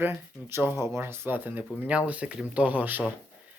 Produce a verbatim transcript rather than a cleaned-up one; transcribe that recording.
Нічого, можна сказати, не помінялося, крім того, що.